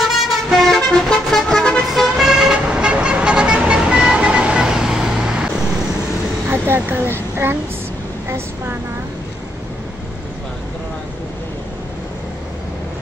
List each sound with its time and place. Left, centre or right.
0.3 s vehicle: centre
2.5 s vehicle: centre
6.5 s vehicle: right